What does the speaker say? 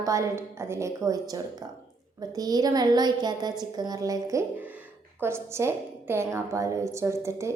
പാൽ അതിലേക്ക് ഒഴിച്ചു കൊടുക്കുക. അപ്പോൾ തീരെ വെള്ളം ഒഴിക്കാത്ത ചിക്കൻ കറിയിലേക്ക് കുറച്ച് തേങ്ങാപ്പാൽ ഒഴിച്ച് കൊടുത്തിട്ട്.